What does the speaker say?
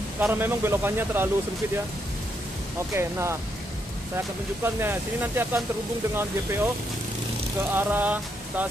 Karena memang belokannya terlalu sempit ya. Oke, nah saya akan tunjukkan ya. Sini nanti akan terhubung dengan JPO ke arah.